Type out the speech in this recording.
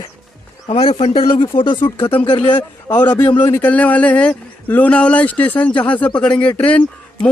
हमारे फंटर लोग भी फोटो शूट खत्म कर लिया और अभी हम लोग निकलने वाले हैं लोनावला स्टेशन, जहां से पकड़ेंगे ट्रेन।